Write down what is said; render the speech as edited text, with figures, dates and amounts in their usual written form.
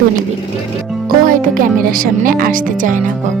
ধনী ব্যক্তি। ও হয়তো ক্যামেরার সামনে আসতে চায় না কখনো।